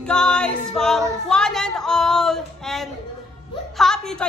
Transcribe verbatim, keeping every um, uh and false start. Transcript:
Guys, from one and all, and happy.